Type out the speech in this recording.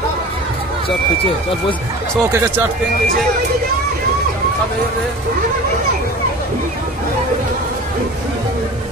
Chaat ଖାଇଛେ, chaat bus, ସବ୍ କେ ଚାଟ୍ କେନ୍ ଯାଇଛେ। ଚାଟ୍ ଖାବେ ଏବେ।